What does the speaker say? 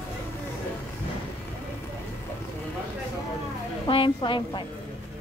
Point, point, point.